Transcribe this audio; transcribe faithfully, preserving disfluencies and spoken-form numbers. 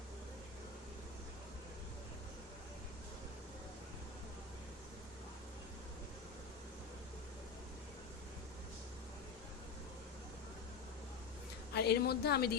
আর এর মধ্যে আমি।